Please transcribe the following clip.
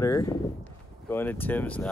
Going to Tim's now.